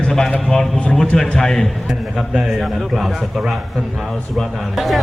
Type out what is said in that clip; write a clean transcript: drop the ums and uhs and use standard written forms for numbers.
ทศบาลนครคุณสุรวุฒิเชิดชัยนะครับได้นำกล่าวสักการะท่านท้าวสุรนารี